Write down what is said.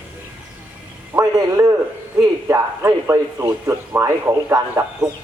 ไม่ได้เลิกที่จะให้ไปสู่จุดหมายของการดับทุกข์